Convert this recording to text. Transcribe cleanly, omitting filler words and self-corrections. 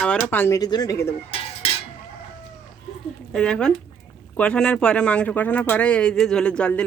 আবারও 5 মিনিটের জন্য ঢেকে দেবো। এই দেখুন, কষানোর পরে, মাংস কষানোর পরে এই যে ঝোলের জল দিলাম।